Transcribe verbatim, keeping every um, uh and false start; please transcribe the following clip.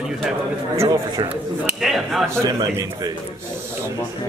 Draw for turn. Stand by main phase.